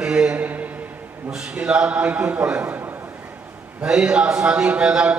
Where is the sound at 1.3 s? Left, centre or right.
Centre.